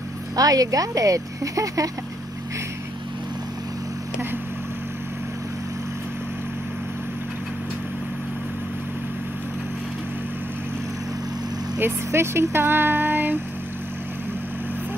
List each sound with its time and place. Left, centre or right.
0.4 s speech: right
11.8 s speech: right